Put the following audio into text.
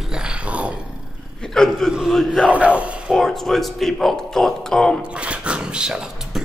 And this is a shout out for SwissPeople.com. Shout out to.